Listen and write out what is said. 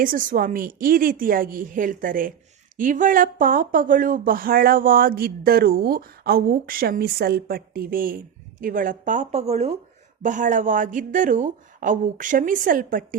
ಯೇಸುಸ್ವಾಮಿ ಈ ರೀತಿಯಾಗಿ ಹೇಳ್ತಾರೆ, ಇವಳ ಪಾಪಗಳು ಬಹಳವಾಗಿದ್ದರೂ ಅವು ಕ್ಷಮಿಸಲ್ಪಟ್ಟಿವೆ. ಇವಳ ಪಾಪಗಳು ಬಹಳವಾಗಿದ್ದರೂ ಅವು ಕ್ಷಮಿಸಲ್ಪಟ್ಟಿವೆ.